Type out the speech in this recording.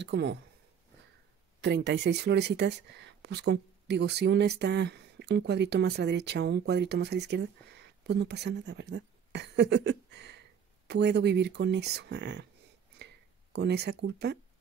Como 36 florecitas, pues con, digo, si una está un cuadrito más a la derecha o un cuadrito más a la izquierda, pues no pasa nada, ¿verdad? Puedo vivir con eso, con esa culpa.